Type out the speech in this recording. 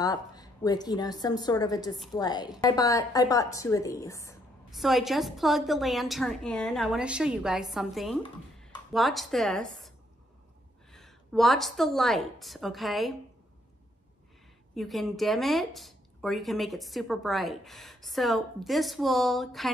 With, you know, some sort of a display. I bought two of these. So I just plugged the lantern in. I want to show you guys something. Watch this. Watch the light, okay? You can dim it or you can make it super bright. So this will kind